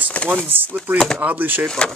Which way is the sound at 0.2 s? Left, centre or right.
Left.